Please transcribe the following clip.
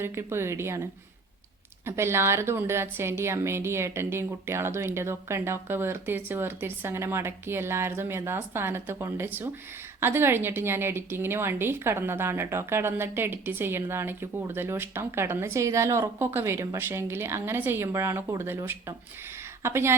എനിക്ക് പേടിയാണ്. അപ്പോൾ എല്ലാവരതും ഉണ്ട്, അച്ഛന്റെയും അമ്മേന്റെയും ഏട്ടന്റെയും കുട്ടികളതും എന്റെതും ഒക്കെ ഉണ്ട്. ഒക്കെ വേർതിരിച്ച് വേർതിരിച്ച് അങ്ങനെ മടക്കി എല്ലാവരതും യഥാസ്ഥാനത്ത് കൊണ്ടുവച്ചു. അത് കഴിഞ്ഞിട്ട് ഞാൻ എഡിറ്റിങ്ങിന് വേണ്ടി കിടന്നതാണ് കേട്ടോ. കിടന്നിട്ട് എഡിറ്റ് ചെയ്യുന്നതാണ് എനിക്ക് കൂടുതലും ഇഷ്ടം. കിടന്ന് ചെയ്താൽ ഉറക്കമൊക്കെ വരും, പക്ഷേ എങ്കിൽ അങ്ങനെ ചെയ്യുമ്പോഴാണ് കൂടുതലും ഇഷ്ടം. അപ്പോൾ ഞാൻ